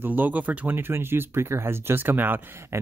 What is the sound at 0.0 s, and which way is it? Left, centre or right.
Speech, right.